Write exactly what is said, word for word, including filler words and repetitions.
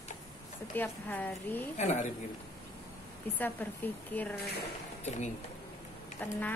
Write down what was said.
Setiap hari Enak hari begini. Bisa berpikir Jernih. Tenang.